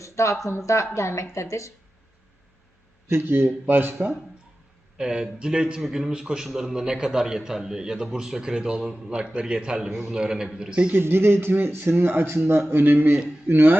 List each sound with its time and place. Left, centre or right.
0.0 s a sound: left
0.4 s speech: left
3.1 s speech: right
4.9 s a man's voice: centre
10.9 s speech: right
12.7 s speech: right